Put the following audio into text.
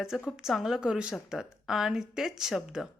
खूप चांगलं करू शकतात आणि तेच शब्द.